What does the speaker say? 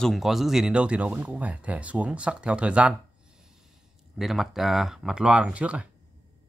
Dùng có giữ gìn đến đâu thì nó vẫn cũng phải thể xuống sắc theo thời gian. Đây là mặt loa đằng trước này.